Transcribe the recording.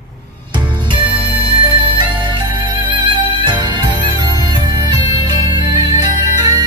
(no speech)